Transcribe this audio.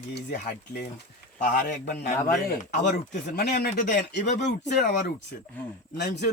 এই যে হাঁটলেন পাহাড়ে একবার নামলেন আবার উঠতেছেন, মানে আপনি এটা দেন এভাবে উঠছেন আবার উঠছেন, নামছেন।